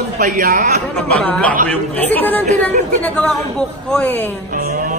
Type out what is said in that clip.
Pa yan. Ganun ba? Bago-bago yung Kasi ganun din ang ginagawa kong book ko eh.